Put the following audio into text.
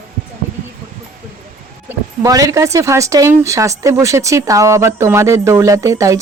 বরের কাছে first time সাজতে বসেছি, তাও আবার তোমাদের দৌলাতে, তাই।